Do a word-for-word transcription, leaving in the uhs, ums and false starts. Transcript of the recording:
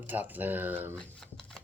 Tatlım.